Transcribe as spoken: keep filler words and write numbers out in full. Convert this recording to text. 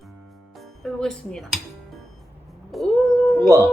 해보겠습니다. 오. 우와.